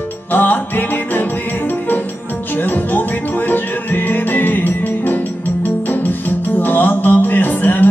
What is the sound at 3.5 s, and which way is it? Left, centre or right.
Music, left.